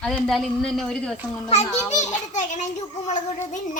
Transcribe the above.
അതെന്തായാലും ഇന്ന് തന്നെ ഒരു ദിവസം കൊണ്ടൊന്നും ആവൂല. എടുത്ത് വെക്കണം. എനിക്ക് ഉപ്പുമുളക് ഇട്ട്.